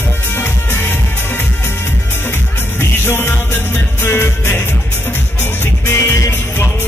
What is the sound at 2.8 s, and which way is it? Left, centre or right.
Music, left.